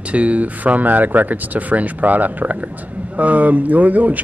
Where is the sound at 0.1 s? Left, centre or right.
Right.